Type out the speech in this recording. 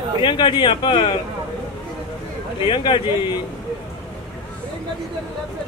प्रियंका जी यहाँ पर, प्रियंका जी।